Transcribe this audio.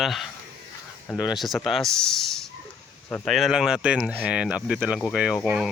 Andun na siya sa taas. So antayin na lang natin and update na lang ko kayo kung